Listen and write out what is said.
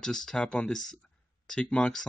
Just tap on this tick mark.